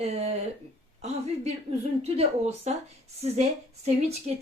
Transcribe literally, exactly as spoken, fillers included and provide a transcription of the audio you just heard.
E, hafif bir üzüntü de olsa size sevinç getirir.